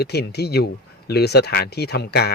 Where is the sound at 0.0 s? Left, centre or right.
Left.